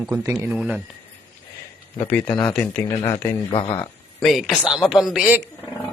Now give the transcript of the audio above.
Kunting inunan. Lapitan natin, tingnan natin baka may kasama pang biik.